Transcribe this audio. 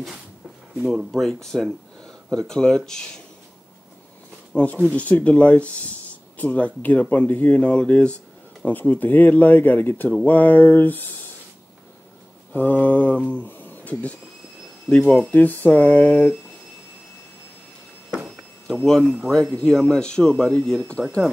You know, the brakes and the clutch. Unscrew the signal lights so that I can get up under here and all of this. Unscrew the headlight. Got to get to the wires. Take this, leave off this side. The one bracket here, I'm not sure about it yet because I kind